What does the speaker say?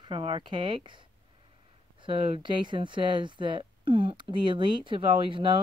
from Archaix. So Jason says that the elites have always known